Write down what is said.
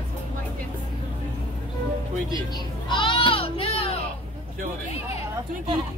Twinkie. Oh no! Killing it. Twinkie.